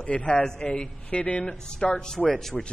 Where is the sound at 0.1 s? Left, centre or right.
Left.